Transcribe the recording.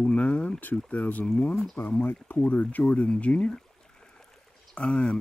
09, 2001 by Mike Porter Jordan Jr. I am